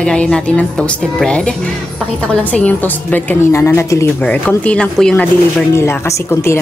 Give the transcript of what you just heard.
Lagayan natin ng toasted bread. Pakita ko lang sa inyo yung toasted bread kanina na na-deliver. Konti lang po yung na-deliver nila kasi konti lang.